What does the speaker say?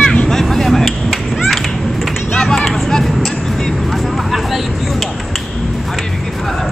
طيب خليها معك. لا بابا بس لا تمد ايدكم عشان واحد. أحلى يوتيوبر. حبيبي كيف حالك؟